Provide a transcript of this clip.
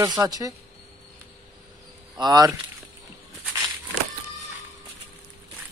আছে। আর।